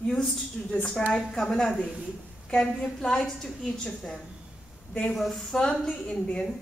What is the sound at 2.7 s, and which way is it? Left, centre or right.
A woman's voice, centre.